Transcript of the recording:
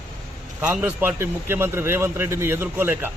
Congress party ముఖ్యమంత్రి రేవంత్ రెడ్డిని ఎదుర్కోలేక.